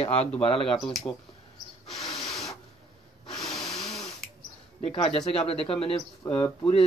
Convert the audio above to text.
आग दोबारा लगाता हूँ इसको। देखा, जैसे कि आपने देखा मैंने पूरे।